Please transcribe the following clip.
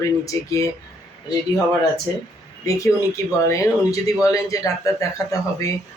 নিচে গিয়ে রেডি হওয়ার আছে। দেখি উনি কি বলেন। উনি যদি বলেন যে ডাক্তার দেখাতে হবে।